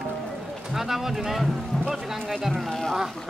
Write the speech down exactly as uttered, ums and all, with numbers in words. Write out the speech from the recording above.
片文字の年考えたらなよ。